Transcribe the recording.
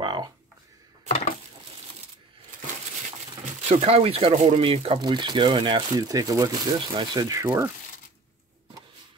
Wow. So Kaiweets got a hold of me a couple weeks ago and asked me to take a look at this, and I said sure.